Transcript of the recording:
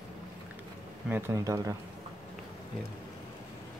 मैं तो नहीं डाल रहा। ये।